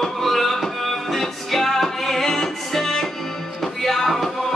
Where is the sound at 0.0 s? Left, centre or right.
Centre.